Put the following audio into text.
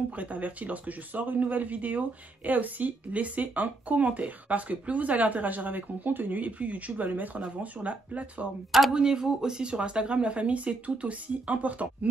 Pour être averti lorsque je sors une nouvelle vidéo et aussi laisser un commentaire. Parce que plus vous allez interagir avec mon contenu et plus YouTube va le mettre en avant sur la plateforme. Abonnez-vous aussi sur Instagram, la famille, c'est tout aussi important.